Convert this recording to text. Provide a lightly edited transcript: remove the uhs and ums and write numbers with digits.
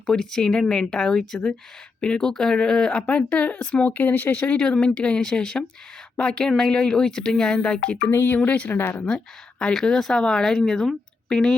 പൊരിച്ചതിന്റെ എണ്ണ ഒഴിച്ചത്. പിന്നെ കുക്കർ അപ്പം ഇട്ട് സ്മോക്ക് ചെയ്തതിന് ശേഷം ഒരു 20 മിനിറ്റ് കഴിഞ്ഞതിന് ശേഷം ബാക്കി എണ്ണയിൽ ഒഴിച്ചിട്ട് ഞാൻ എന്താക്കിയിട്ട് നെയ്യും കൂടി ഒഴിച്ചിട്ടുണ്ടായിരുന്നു. അതിലേക്ക് സവാള അരിഞ്ഞതും പിന്നെ.